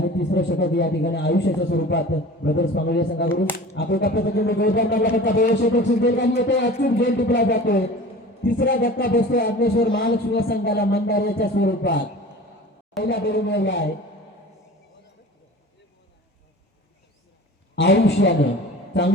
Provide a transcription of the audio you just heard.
आणि तिसरं षटक या ठिकाणी आयुष्याच्या स्वरूपात ब्रदर्स पांगोली या संघाकडून. आपल्या टप्प्याचा चेंडू जोरदार मारला फटका, क्षेत्ररक्षक झेल खाली येतोय, अचूक झेल टिपला जातोय. तिसरा धक्का बसतोय आग्नेश्वर महालक्ष्मी या संघाला मंदार याच्या स्वरूपात. पहिला बळी मिळवला आहे आयुष्यानं.